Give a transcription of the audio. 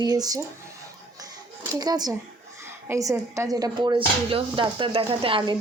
দিয়েছে, ঠিক আছে। এই সেটটা যেটা পরেছিল ডাক্তার দেখাতে আগের।